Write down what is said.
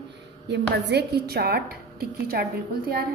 ये मज़े की चाट, टिक्की चाट बिल्कुल तैयार है।